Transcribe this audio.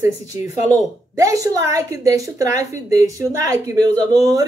Sensitive falou. Deixa o like, deixa o trife, deixa o like, meus amores.